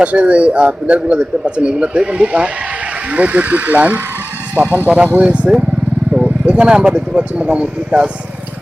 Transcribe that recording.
পাশে যে পিলারগুলো দেখতে পাচ্ছেন, এগুলোতে কিন্তু বৈদ্যুতিক লাইন স্থাপন করা হয়েছে। তো এখানে আমরা দেখতে পাচ্ছি মোটামুটি কাজ।